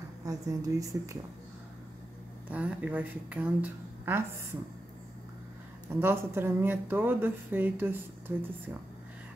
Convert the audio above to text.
Fazendo isso aqui, ó. Tá? E vai ficando assim. A nossa traminha é toda feita assim, ó.